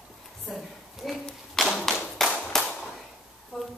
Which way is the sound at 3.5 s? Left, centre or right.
Centre.